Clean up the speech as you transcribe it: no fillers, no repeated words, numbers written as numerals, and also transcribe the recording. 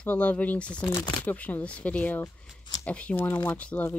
The love readings is in the description of this video if you want to watch love.